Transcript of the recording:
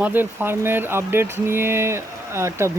আমাদের ফার্মের আপডেট নিয়ে একটা।